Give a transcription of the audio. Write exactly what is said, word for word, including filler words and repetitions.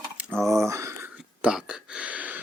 А, так.